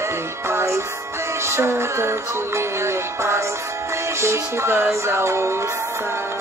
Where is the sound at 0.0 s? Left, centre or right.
Right.